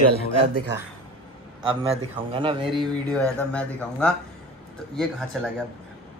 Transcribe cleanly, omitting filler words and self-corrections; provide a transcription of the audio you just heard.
चल दिखा, अब मैं दिखाऊंगा ना, मेरी वीडियो है तो मैं दिखाऊंगा। तो ये कहाँ चला गया?